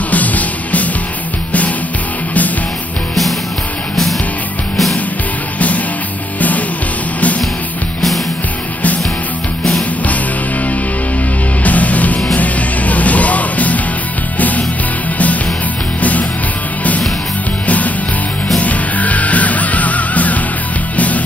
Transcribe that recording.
(no speech)